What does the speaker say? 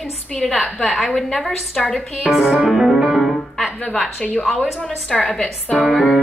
Can speed it up, but I would never start a piece at vivace. You always want to start a bit slower.